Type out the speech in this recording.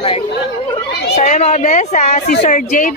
So ayan mga bes, si Sir J.